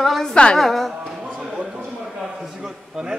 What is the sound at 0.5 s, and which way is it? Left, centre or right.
Speech, centre.